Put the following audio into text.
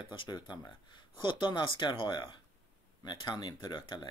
Sluta med. 17 askar har jag. Men jag kan inte röka längre.